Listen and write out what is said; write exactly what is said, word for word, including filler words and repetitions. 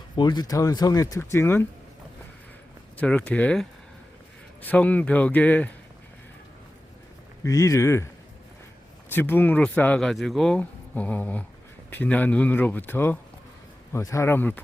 올드타운 성의 특징은 저렇게 성벽의 위를 지붕으로 쌓아가지고 어, 비나 눈으로부터 어, 사람을.